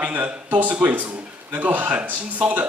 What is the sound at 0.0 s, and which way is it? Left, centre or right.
A man's voice, right.